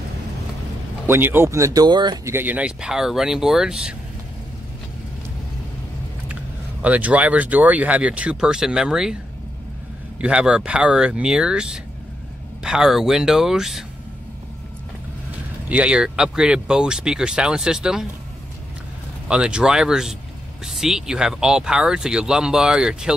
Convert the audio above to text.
When you open the door, you got your nice power running boards. On the driver's door, you have your two-person memory. You have our power mirrors, power windows. You got your upgraded Bose speaker sound system. On the driver's seat, you have all powered, so your lumbar, your tilt.